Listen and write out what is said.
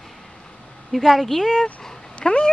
You got to give. Come here.